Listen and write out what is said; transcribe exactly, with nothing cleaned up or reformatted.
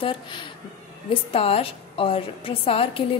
विस्तार और प्रसार के लिए।